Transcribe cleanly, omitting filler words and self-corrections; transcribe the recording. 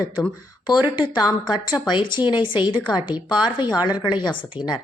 பொருட்டு தாம் கற்ற பயிற்சியினை செய்து காட்டி பார்வையாளர்களை அசத்தினர்.